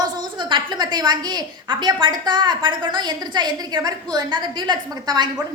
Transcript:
சொகுசுக்கு கட்டில் மெத்தை வாங்கி அப்படியே படுத்தா படுக்கணும், எந்திரிச்சா எந்திரிக்கிற மாதிரி என்னது டீலக்ஸ் மெத்தை வாங்கி போட்டு.